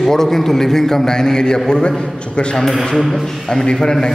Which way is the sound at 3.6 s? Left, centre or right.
Left.